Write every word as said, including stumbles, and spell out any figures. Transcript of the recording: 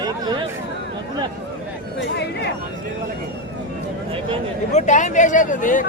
ఇప్పుడు time waste అవుతుంది.